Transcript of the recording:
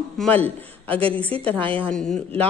मल। अगर इसी तरह यहाँ।